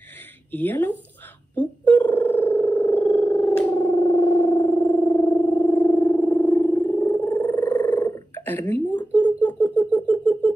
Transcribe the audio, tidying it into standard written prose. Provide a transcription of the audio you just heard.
Yellow. Ernimur.